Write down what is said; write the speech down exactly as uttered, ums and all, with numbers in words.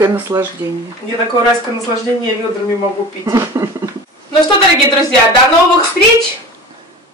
Наслаждение. Я такое райское наслаждение ведрами могу пить. Ну что, дорогие друзья, до новых встреч!